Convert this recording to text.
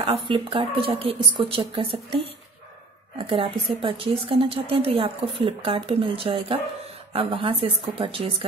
आप फ्लिपकार्ट पे जाके इसको चेक कर सकते हैं। अगर आप इसे परचेज करना चाहते हैं तो ये आपको फ्लिपकार्ट पे मिल जाएगा, आप वहां से इसको परचेज कर।